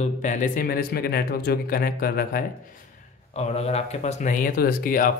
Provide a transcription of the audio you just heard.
पहले से ही मैंने इसमें नेटवर्क जो कि कनेक्ट कर रखा है, और अगर आपके पास नहीं है तो जैसे कि आप।